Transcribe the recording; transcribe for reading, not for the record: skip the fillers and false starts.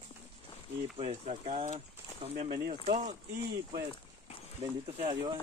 Y pues acá son bienvenidos todos y pues bendito sea Dios.